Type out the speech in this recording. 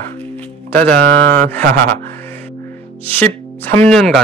짜잔. 13년간.